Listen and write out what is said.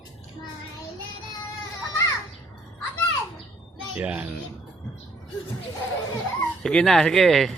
My little. Open! Yan. Sige na, sige.